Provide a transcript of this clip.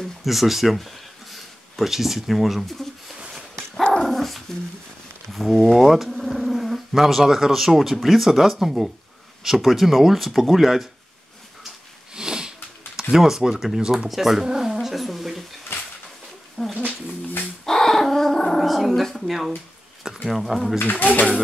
Не совсем. Почистить не можем. Вот. Нам же надо хорошо утеплиться, да, Стамбул? Чтобы пойти на улицу погулять. Где мы с тобой этот комбинезон покупали? Сейчас он будет. Магазин Мяу. Как мяу? А, магазин покупали, да?